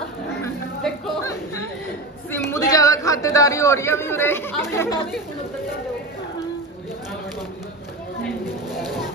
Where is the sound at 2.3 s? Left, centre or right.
Centre.